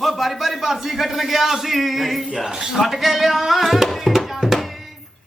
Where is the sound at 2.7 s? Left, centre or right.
Centre.